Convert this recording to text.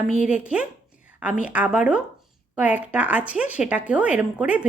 নামিয়ে রেখে আমি আবারও কয়েকটা আছে সেটাকেও এরম করে।